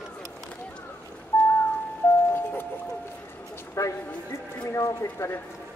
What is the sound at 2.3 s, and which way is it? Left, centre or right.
Music, left.